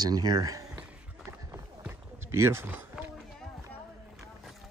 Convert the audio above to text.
In here. It's beautiful.